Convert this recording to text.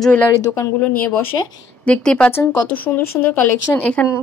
Jewellery দোকানগুলো নিয়ে বসে। দেখতেই পাচ্ছেন কত সুন্দর সুন্দর কালেকশন। এখানে।